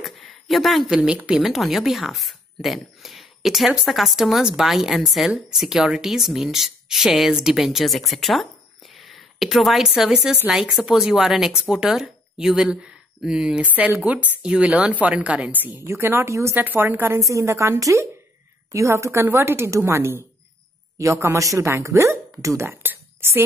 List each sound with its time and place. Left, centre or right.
0.0 s a sound: centre
0.8 s speech: centre
1.4 s speech: centre
10.5 s speech: centre
10.9 s speech: centre
13.7 s speech: right
15.8 s a woman's voice: right
16.5 s a woman's voice: right
17.2 s a woman's voice: right